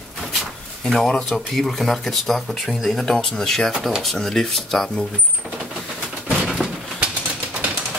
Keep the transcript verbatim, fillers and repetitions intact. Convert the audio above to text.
In order so people cannot get stuck between the inner doors and the shaft doors and the lift start moving.